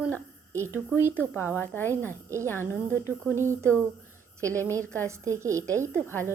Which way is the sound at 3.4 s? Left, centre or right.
Centre.